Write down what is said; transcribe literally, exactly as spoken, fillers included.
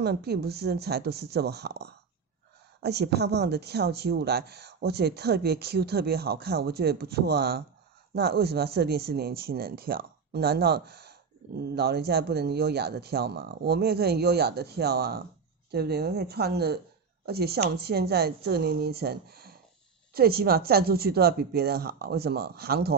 们并不是身材都是这么好啊，而且胖胖的跳起舞来，我觉得特别 Q，特别好看，我觉得不错啊。那为什么要设定是年轻人跳？难道老人家不能优雅的跳吗？我们也可以优雅的跳啊，对不对？我们可以穿的，而且像我们现在这个年龄层，最起码站出去都要比别人好。为什么？行头。